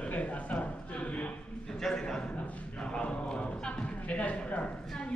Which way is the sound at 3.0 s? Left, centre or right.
Left.